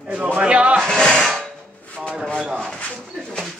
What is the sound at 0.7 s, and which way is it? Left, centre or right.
Music, centre.